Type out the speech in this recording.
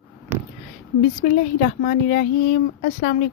बिस्मिल्लाहिर्रहमानिर्रहीम। अस्सलाम।